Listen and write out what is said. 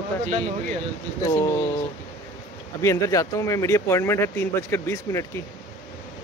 तो अभी अंदर जाता हूँ मैं, मेरी अपॉइंटमेंट है 3:20 की।